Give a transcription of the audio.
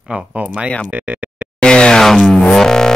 Oh, my.